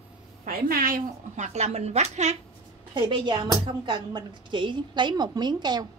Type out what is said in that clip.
Phải may hoặc là mình vắt ha. Thì bây giờ mình không cần, mình chỉ lấy một miếng keo.